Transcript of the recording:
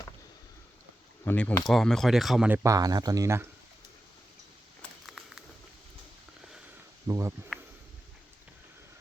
วันนี้ผมก็ไม่ค่อยได้เข้ามาในป่านะครับ ตอนนี้นะ ดูครับ